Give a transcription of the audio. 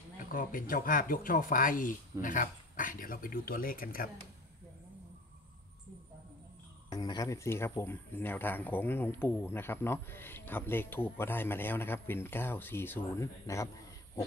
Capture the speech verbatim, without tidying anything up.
แล้วก็เป็นเจ้าภาพยกช่อฟ้าอีกนะครับอ่ะเดี๋ยวเราไปดูตัวเลขกันครับ นะครับ FC ครับผมแนวทางของหลวงปู่นะครับเนาะครับเลขธูปก็ได้มาแล้วนะครับเป็น เก้าสี่ศูนย์ นะครับ